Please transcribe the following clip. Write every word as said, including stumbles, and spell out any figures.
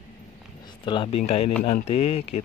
Setelah bingkai ini nanti kita